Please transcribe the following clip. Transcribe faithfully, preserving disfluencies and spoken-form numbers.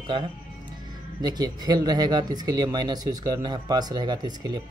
का है। देखिए फेल रहेगा तो इसके लिए माइनस यूज करना है, पास रहेगा तो इसके लिए।